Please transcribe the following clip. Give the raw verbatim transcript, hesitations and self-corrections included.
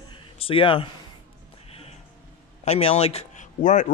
So yeah. I mean, like, right.